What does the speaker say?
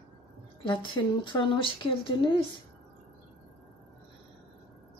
Latife'nin mutfağına hoş geldiniz.